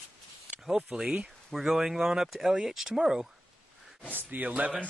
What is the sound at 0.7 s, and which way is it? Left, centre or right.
Speech, centre.